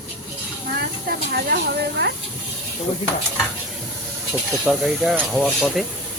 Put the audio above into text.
মাছটা ভাজা হবে এবার। শুক্তো তরকারিটা হওয়ার পথে।